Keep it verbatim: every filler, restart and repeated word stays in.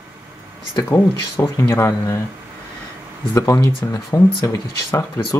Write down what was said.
Стекло у часов минеральное. Из дополнительных функций в этих часах присутствует.